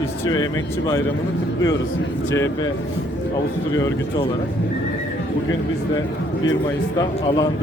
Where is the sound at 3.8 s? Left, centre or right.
Left.